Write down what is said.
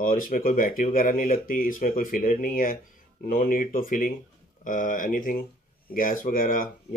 और इसमें कोई बैटरी वगैरह नहीं लगती, इसमें कोई फिलर नहीं है, no need to filling anything, gas वगैरह।